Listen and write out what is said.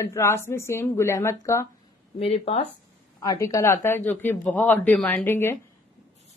Contrast में same Gul Ahmed का मेरे पास आर्टिकल आता है जो कि बहुत डिमांडिंग है।